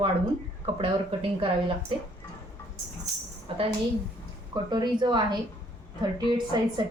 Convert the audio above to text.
वाढवून कपड्यावर कटिंग करावी लागते. आता ही कटोरी जो आहे 38 साईजसाठी.